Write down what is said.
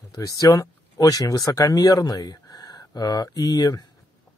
То есть он очень высокомерный и